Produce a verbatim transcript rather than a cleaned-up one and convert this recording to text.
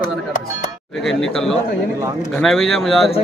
ఎన్నికల్లో ఘన విజయం సాధించిన.